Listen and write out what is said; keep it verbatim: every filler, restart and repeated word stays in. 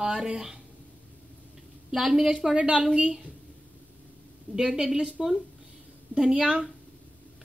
और लाल मिर्च पाउडर डालूंगी डेढ़ टेबल स्पून, धनिया।